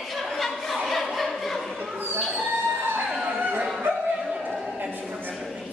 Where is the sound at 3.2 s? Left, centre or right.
Right.